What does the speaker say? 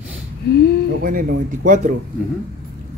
No fue en el 94. Ujú.